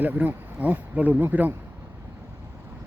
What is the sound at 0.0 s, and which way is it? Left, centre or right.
Speech, right.